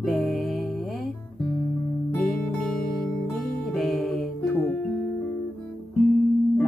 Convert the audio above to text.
레, 미, 미, 미, 레, 도.